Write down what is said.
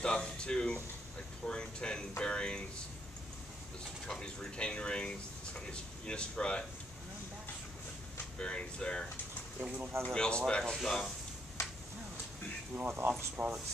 Stuff too, like Torrington bearings, this company's retaining rings, this company's Unistrut bearings there. Yeah, we don't have that Mil spec stuff. We don't have the office products.